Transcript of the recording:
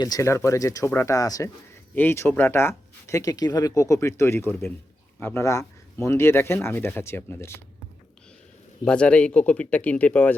ছেলার পরে যে ছোবড়াটা আছে, এই ছোবড়াটা থেকে কিভাবে কোকোপিট তৈরি করবেন আপনারা মন দিয়ে দেখেন, আমি দেখাচ্ছি আপনাদের। বাজারে এই কোকোপিটটা কিনতে পাওয়া।